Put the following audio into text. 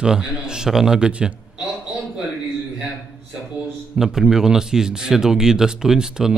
Шаранагати. Например, у нас есть все другие достоинства,